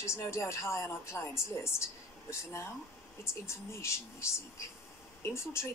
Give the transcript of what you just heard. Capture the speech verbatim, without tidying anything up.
Is no doubt high on our client's list, but for now, it's information we seek. Infiltrate.